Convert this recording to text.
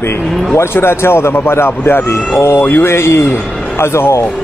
What should I tell them about Abu Dhabi or UAE as a whole?